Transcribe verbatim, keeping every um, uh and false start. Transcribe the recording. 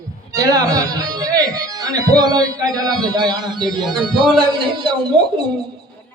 એલા એ, આને ફોન લાવીને કાઢ, હાલ આપણે જાય આણા તેડી. અને ફોન લાવીને હિમજા હું મોકલું.